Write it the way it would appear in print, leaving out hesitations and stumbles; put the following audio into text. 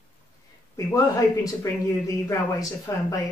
We were hoping to bring you the Railways of Herne Bay